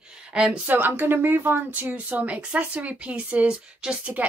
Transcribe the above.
So I'm going to move on to some accessory pieces just to get